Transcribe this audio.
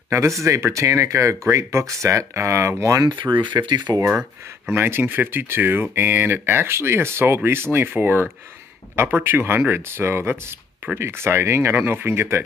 Now this is a Britannica Great Book set, 1 through 54 from 1952, and it actually has sold recently for upper 200, so that's pretty exciting. I don't know if we can get that.